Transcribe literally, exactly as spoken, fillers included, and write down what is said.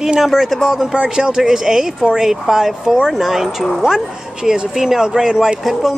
Number at the Baldwin Park Shelter is A four eight five four nine two one. She is a female gray and white pit bull.